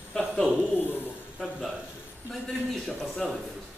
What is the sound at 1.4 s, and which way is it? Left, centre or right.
Speech, centre.